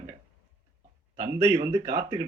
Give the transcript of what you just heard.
தந்தை வந்து காத்துக்கிட்டு.